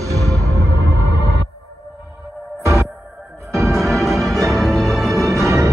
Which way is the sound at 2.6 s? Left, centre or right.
Right.